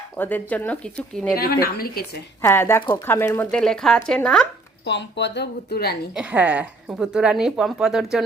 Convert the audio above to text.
ওদের জন্য কিছু কিনে দিতে। নাম লিখেছে। হ্যাঁ দেখো, খামের মধ্যে লেখা আছে নাম, পম্পদ ভুতুরানি। হ্যাঁ, ভুতুরানি পম্পদর জন্য।